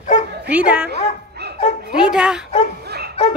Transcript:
Frida! Frida!